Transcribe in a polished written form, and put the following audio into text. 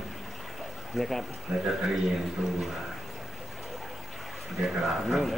นะครับ เราจะเตรียมตัว จะกล่าวคำ